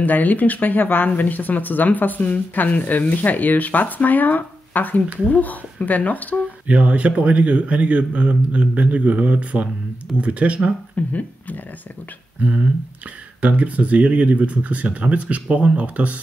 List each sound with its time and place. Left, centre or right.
0.0 s speech: left
6.7 s speech: right
11.0 s speech: left
12.4 s speech: right